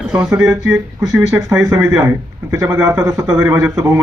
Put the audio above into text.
संसदीयची एक कृषीविषयक स्थायी समिती आहे आणि त्याच्यामध्ये अर्थातच सत्ताधारी भाजपचं बहुमत.